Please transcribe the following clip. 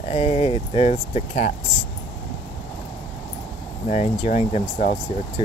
Hey, there's the cats. They're enjoying themselves here too.